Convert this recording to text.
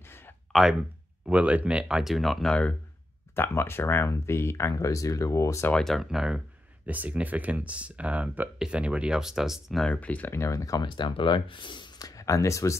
I will admit I do not know that much around the Anglo-Zulu War, so I don't know the significance, but if anybody else does know, please let me know in the comments down below. And this was